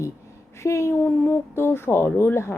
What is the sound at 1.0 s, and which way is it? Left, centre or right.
Speech, left.